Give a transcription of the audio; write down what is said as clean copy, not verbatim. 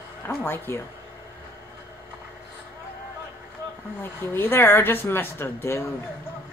I don't like you. I don't like you either. I just missed a dude.